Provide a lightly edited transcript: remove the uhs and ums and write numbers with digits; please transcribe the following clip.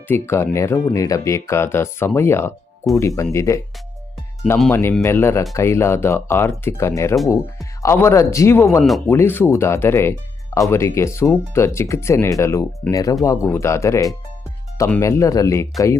ಆರ್ಥಿಕ ನೆರವು ನೀಡಬೇಕಾದ ಸಮಯ ಕೂಡಿ ಬಂದಿದೆ. ನಮ್ಮ ನಿಮ್ಮೆಲ್ಲರ ಕೈಲಾದ ಆರ್ಥಿಕ ನೆರವು ಅವರ ಜೀವವನ್ನು ಉಳಿಸುವುದಾದರೆ, ಅವರಿಗೆ ಸೂಕ್ತ ಚಿಕಿತ್ಸೆ ನೀಡಲು ನೆರವಾಗುವುದಾದರೆ, ತಮ್ಮೆಲ್ಲರಲ್ಲಿ ಕೈ.